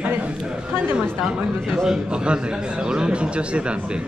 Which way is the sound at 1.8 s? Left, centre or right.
Centre.